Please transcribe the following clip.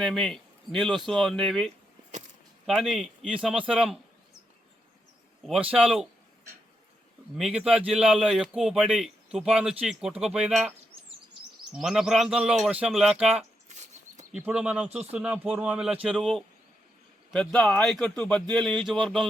ఏమి నీళ్ళు వస్తూ ఉండేవి. కానీ ఈ సంవత్సరం వర్షాలు మిగతా జిల్లాల్లో ఎక్కువ పడి తుఫాను వచ్చి కొట్టుకుపోయినా మన ప్రాంతంలో వర్షం లేక ఇప్పుడు మనం చూస్తున్నాం పోరుమామిళ్ల చెరువు పెద్ద ఆయకట్టు బద్వేలు నియోజకవర్గంలో.